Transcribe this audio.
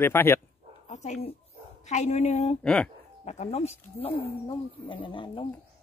ได้พาเฮ็ด เอาใส่ไข่หน่วยหนึ่ง เออ แล้วก็นมนั่นน่ะนะ นม